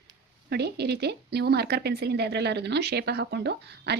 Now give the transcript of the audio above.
ನೋಡಿ, ಈ ರೀತಿ ನೀವು ಮಾರ್ಕರ್ ಪೆನ್ಸಿಲಿಂದ ಅದರಲ್ಲಾದ್ರೂ ಶೇಪ್ ಹಾಕ್ಕೊಂಡು ಆ.